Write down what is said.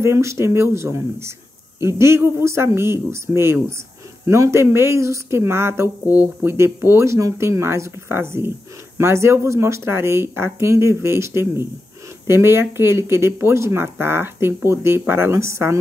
Devemos temer os homens. E digo-vos, amigos meus, não temeis os que matam o corpo e depois não tem mais o que fazer. Mas eu vos mostrarei a quem deveis temer. Temei aquele que depois de matar tem poder para lançar no